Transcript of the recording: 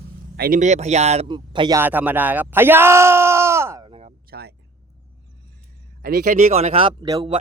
ไอ้นี่ไม่ใช่พญาพญาธรรมดาครับพญา นะครับใช่ อันนี้แค่นี้ก่อนนะครับ เดี๋ยว